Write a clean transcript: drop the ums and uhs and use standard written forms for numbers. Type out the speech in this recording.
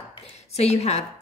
So you have